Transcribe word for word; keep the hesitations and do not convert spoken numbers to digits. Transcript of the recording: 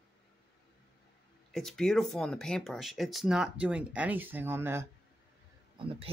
It's beautiful on the paintbrush. It's not doing anything on the on the paper.